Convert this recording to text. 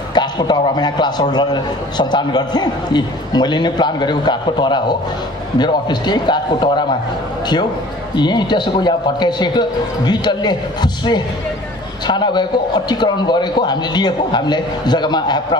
काठको टहरामा यहाँ क्लासहरू सञ्चालन गर्थेँ। यी मैले नै प्लान गरेको काठको टहरा हो। मेरो अफिस त्यही काठको टहरामा थियो। यहीँ त्यसको यहाँ भट्काइसकेको दुई तल्ले फुस्रे छाना भएको अतिक्रमण गरेको हामीले लिएको, हामीलाई जग्गामा।